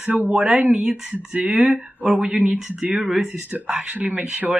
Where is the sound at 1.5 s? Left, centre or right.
Centre.